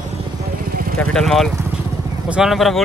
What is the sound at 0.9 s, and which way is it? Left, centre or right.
Speech, centre.